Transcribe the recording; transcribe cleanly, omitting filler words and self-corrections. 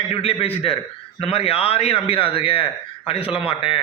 ஆக்டிவிட்டிலே பேசிட்டார். இந்த மாதிரி யாரையும் நம்பிடாதுங்க அப்படின்னு சொல்ல மாட்டேன்.